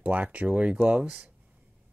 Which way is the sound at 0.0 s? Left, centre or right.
Right.